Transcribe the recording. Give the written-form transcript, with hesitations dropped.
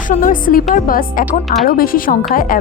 সুন্দর স্লিপার বাস এখন আরও বেশি সংখ্যায়।